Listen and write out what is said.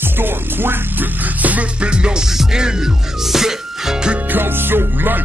Start creeping, slipping on any set could cost your life.